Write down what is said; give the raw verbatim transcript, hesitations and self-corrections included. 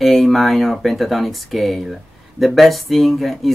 A minor pentatonic scale. The best thing is